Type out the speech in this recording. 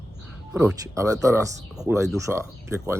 Wróci, ale teraz hulaj dusza piekła.